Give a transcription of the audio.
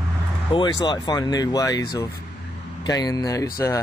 Always like finding new ways of gaining those